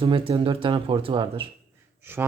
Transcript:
Multimetrenin 4 tane portu vardır. Şu an